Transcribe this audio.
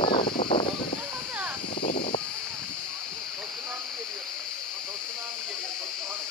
Tosun Abi geliyor. Tosun abi geliyor. Tosun abi.